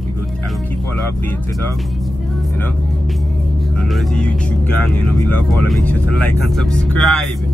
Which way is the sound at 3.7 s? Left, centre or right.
Centre.